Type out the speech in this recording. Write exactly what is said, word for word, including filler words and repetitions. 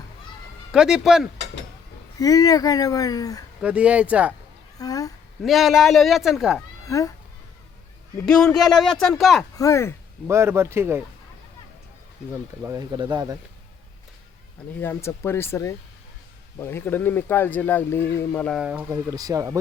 कधी पण. येईल एखाद्या बाजूला. कधी यायचा? हा. न्यायला आल्यावर यायचं का? हा. घेऊन गेल्यावर यायचं का? होय. बर बर, ठीक आहे, जमतं. बघा इकडं दादा आहे. आणि हे आमचा परिसर आहे. बघा इकडं नेहमी काळजी लागली मला. हो का, इकडं शाळा.